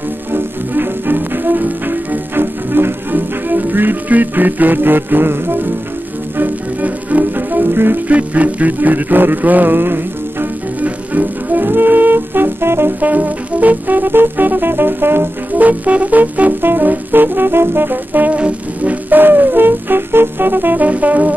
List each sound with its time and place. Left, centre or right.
0.3 s music: right
6.3 s music: right
8.1 s music: right
10.8 s music: right
13.0 s music: right
15.6 s music: right
18.3 s music: right